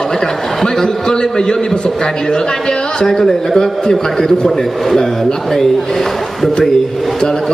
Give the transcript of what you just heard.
แล้วกัน ไม่คือก็เล่นมาเยอะมีประสบการณ์เยอะ การเยอะ ใช่ก็เลยแล้วก็ที่สำคัญคือทุกคนเนี่ยรักใน ดนตรีจะแล้วก็